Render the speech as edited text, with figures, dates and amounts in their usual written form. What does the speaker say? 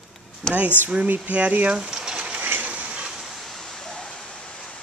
Nice roomy patio.